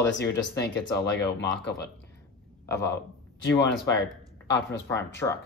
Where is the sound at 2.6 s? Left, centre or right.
Centre.